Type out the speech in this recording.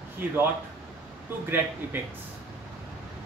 He wrote two great epics.